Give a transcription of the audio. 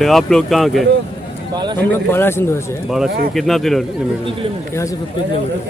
आप लोग कहाँ के? हम लोग बालासिनोर से। बालासिनोर कितना किलोमीटर? यहाँ से 50 किलोमीटर।